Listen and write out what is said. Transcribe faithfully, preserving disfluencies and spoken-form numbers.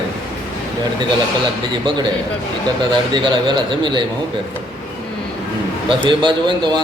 એટલે અડધી કલાક કલાક બીજી બગડે. એ કરતાં તો અડધી કલાક વહેલા જમી લે, એમાં શું ફેર પડે? હમ. પાછું એ બાજુ હોય ને તો.